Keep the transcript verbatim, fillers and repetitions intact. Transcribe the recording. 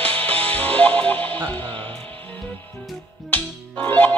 Uh-oh.